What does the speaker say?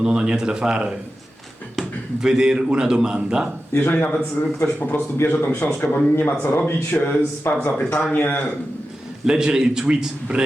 Non ho niente da fare, vedere una domanda. Jeżeli nawet ktoś po prostu bierze tą książkę, bo nie ma co robić, sprawdza pytanie. Leggere il tweet.